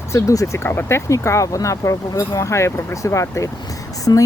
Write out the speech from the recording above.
Це дуже цікава техніка, вона допомагає пропрацювати сни.